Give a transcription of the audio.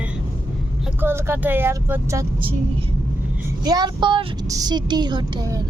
Kolkata airport যাচ্ছি, airport city hotel.